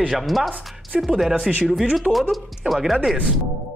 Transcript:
Mas se puder assistir o vídeo todo, eu agradeço.